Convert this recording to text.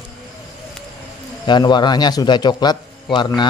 Dan warnanya sudah coklat, warna